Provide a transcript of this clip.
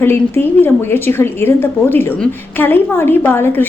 தீவிர முயற்சிகள் இருந்த போதிலும் கலைவாணி பாலகிருஷ்ண.